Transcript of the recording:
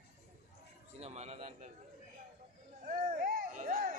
చిన్న మన దాంట్లో. వాళ్ళ దాంట్లో.